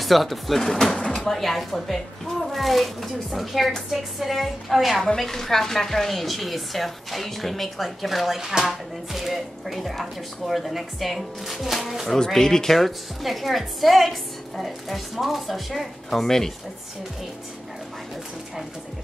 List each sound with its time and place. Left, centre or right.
0.0 s speech: centre
0.6 s speech: centre
5.0 s speech: centre
12.4 s speech: centre
12.7 s speech: centre